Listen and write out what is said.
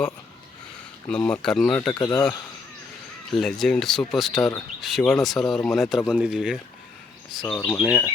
ನಮ್ಮ ಕರ್ನಾಟಕದ legend super star Shivanna sir ಅವ್ರ ಮನೆ ಹತ್ರ ಬಂದಿದ್ದೀವಿ. ಸೊ ಅವ್ರ ಮನೆ.